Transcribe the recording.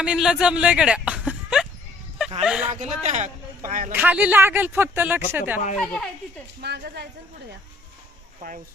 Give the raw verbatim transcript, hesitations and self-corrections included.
मामींला जमलंय गड्या. खाली लागेल त्या पायाला. खाली लागल, फक्त लक्ष द्या. मागं जायचं, पुढे या. पाय.